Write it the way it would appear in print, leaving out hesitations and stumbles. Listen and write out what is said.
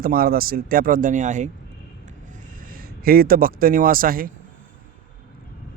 महाराज असतील त्या पद्धतीने आहे. हे इथं भक्तनिवास आहे.